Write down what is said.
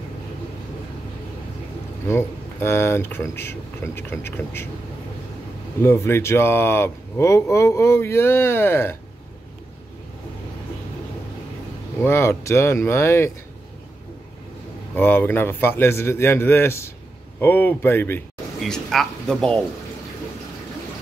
Oh, and crunch, crunch, crunch, crunch. Lovely job. Oh, oh, oh, yeah. Well done, mate. Oh, we're going to have a fat lizard at the end of this. Oh, baby. He's at the bowl.